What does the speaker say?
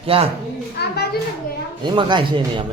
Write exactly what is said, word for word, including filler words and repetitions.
ક્યાં? આ બાજુ નથી ગયા. એમાં કાંઈ છે નહીં. અમે.